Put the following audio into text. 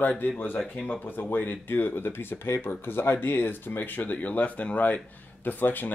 What I did was I came up with a way to do it with a piece of paper, because the idea is to make sure that your left and right deflection